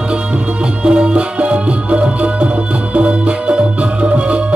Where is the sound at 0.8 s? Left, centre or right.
Right.